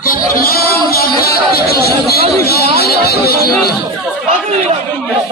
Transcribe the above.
कि तमाम जामियात के चश्मदीद गवाह हमारे पास मौजूद है।